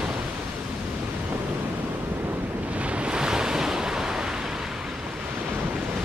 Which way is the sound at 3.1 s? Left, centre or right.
Centre.